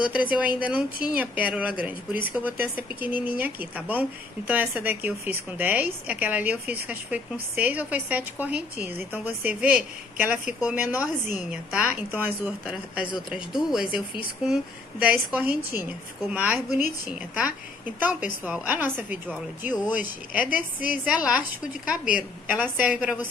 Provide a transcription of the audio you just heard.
Outras eu ainda não tinha pérola grande, por isso que eu botei essa pequenininha aqui, tá bom? Então, essa daqui eu fiz com 10, e aquela ali eu fiz, acho que foi com 6 ou foi 7 correntinhas. Então, você vê que ela ficou menorzinha, tá? Então, as outras duas eu fiz com 10 correntinhas, ficou mais bonitinha, tá? Então, pessoal, a nossa videoaula de hoje é desses elásticos de cabelo. Ela serve para você